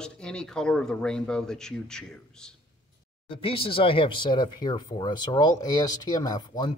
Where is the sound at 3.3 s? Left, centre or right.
Left.